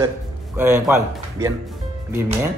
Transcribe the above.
¿Cuál? Bien. Bien, bien.